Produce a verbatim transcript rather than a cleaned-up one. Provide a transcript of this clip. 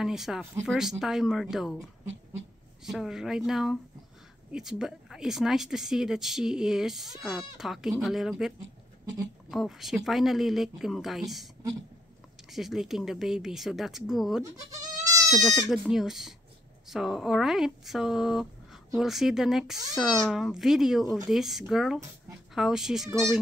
Is a first timer though. So right now it's it's nice to see that she is uh, talking a little bit. Oh, she finally licked him, guys. She's licking the baby, so that's good. So that's a good news. So all right, so we'll see the next uh, video of this girl, how she's going.